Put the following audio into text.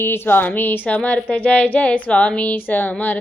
Swami Samarth Jai Jai Swami Samarth.